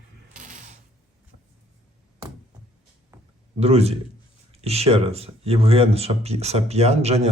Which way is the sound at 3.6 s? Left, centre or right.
Right.